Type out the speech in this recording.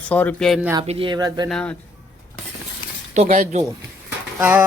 100 રૂપિયા એમને આપી દઈએ યુવરાજભાઈના. તો ગાઈસ, જુઓ આ.